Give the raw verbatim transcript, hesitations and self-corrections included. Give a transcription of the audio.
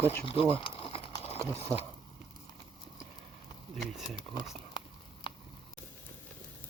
Така чудова краса. Дивіться, як класно.